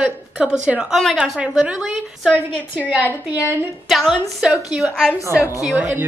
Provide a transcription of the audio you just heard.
Couple channel. Oh my gosh, I literally started to get teary-eyed at the end. Dallin's so cute. I'm so cute. And